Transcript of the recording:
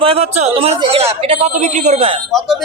ভয় পাচ্ছ? তোমার এটা কত বিক্রি করবে? কত?